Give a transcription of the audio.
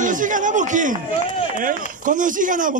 Decís ganamos, ¿quién? ¿Eh? Cuando decís ganamos,